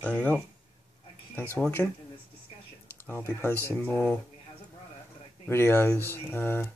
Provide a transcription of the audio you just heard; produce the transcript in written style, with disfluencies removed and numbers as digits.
There you go. Thanks for watching. I'll be posting more videos.